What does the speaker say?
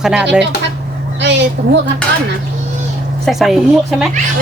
ขนาดเลย ไอ้ถุงหัวกันก้อนนะ ใส่ผักถุงหมวกใช่ไหม?